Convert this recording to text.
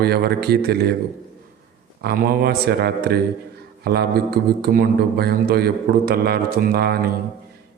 ఎవరికీ తెలియదు. అమావాస్య రాత్రి అలా బిక్కుబిక్కుమంటూ భయంతో ఎప్పుడు తెల్లారుతుందా అని.